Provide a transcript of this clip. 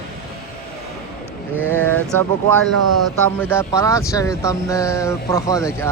І це буквально там йде парад, ще він там не проходить.